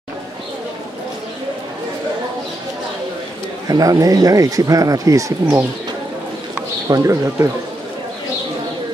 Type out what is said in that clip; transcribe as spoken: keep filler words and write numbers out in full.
ขณะนี้ยังอีกสิบห้านาทีสิบโมง คนเยอะเหลือเกิน